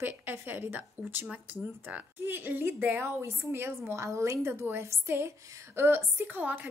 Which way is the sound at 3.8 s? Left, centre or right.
Right.